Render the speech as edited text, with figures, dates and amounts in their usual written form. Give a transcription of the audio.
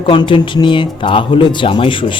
Content নিয়ে, তা হলো জামাই ষষ্ঠী।